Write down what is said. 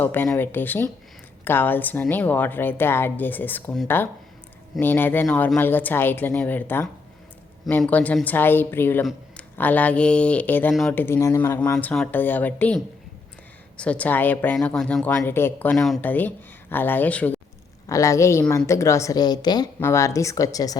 పైన పెట్టేసి కావాల్సినన్ని వాటర్ అయితే యాడ్ చేసేసుకుంటా. నేనైతే నార్మల్గా చాయ్ ఇట్లనే పెడతా. మేము కొంచెం చాయ్ ప్రియులం. అలాగే ఏదన్నా ఒకటి తినంది మనకు మాంసం పట్టదు కాబట్టి సో చాయ్ ఎప్పుడైనా కొంచెం క్వాంటిటీ ఎక్కువనే ఉంటుంది. అలాగే షుగర్. అలాగే ఈ మంత్ గ్రాసరీ అయితే మా వారు తీసుకొచ్చేసారు.